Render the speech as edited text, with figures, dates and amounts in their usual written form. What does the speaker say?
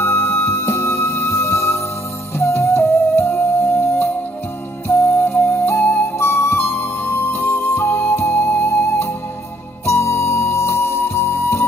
(no speech)